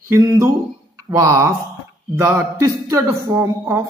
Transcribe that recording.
Hindu was the twisted form of